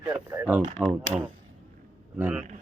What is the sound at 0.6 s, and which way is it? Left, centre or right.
Speech, right.